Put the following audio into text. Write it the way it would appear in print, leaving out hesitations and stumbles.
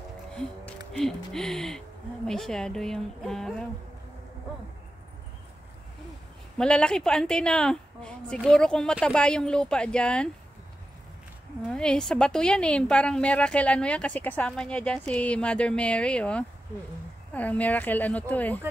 May shadow yung araw. Malalaki pa, ante, na. Siguro kung mataba yung lupa dyan. Eh, sa bato yan eh. Parang miracle ano yan kasi kasama niya dyan si Mother Mary, oh. Parang miracle ano to eh. Huwag ka.